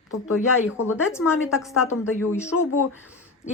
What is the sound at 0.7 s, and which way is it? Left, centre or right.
A woman's voice, centre.